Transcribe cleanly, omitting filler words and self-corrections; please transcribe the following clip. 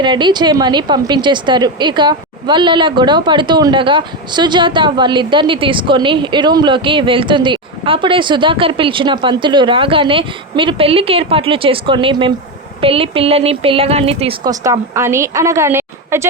Ready చేయమని పంపించేస్తారు. ఇక వాళ్ళు అలా గొడవ పడుతూ ఉండగా సుజాత వాళ్ళిద్దరిని తీసుకొని ఈ రూమ్లోకి వెళ్తుంది. అప్పుడే సుధాకర్ పిలిచిన పంతులు రాగానే, మీరు పెళ్ళికి ఏర్పాట్లు చేసుకోండి, మేము పెళ్లి పిల్లని పిల్లగాన్ని తీసుకొస్తాం అని అనగానే.